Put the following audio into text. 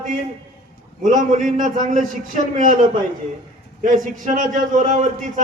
मुला मुलींना चांगलं शिक्षण मिळालं पाहिजे. त्या शिक्षणाच्या जोरावरती.